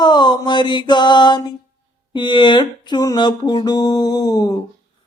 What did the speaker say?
మరిగాని ఏడ్చునప్పుడు.